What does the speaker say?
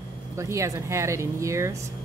But he hasn't had it in years.